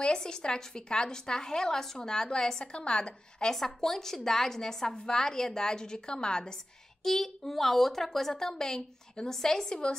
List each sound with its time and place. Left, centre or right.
0.0 s a woman's voice: left
3.5 s a woman's voice: centre
7.0 s a woman's voice: centre